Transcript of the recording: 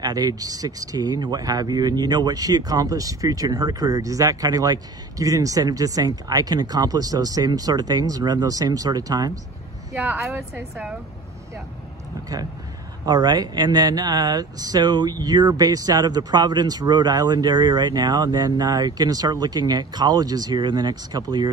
At age 16, what have you, and you know what she accomplished future in her career. Does that kind of like give you the incentive to think I can accomplish those same sort of things and run those same sort of times? Yeah, I would say so. Yeah. Okay. All right. And then, so you're based out of the Providence, Rhode Island area right now, and then you're going to start looking at colleges here in the next couple of years.